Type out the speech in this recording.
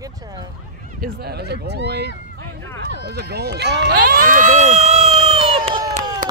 Is that a toy? That was a goal. That was a goal.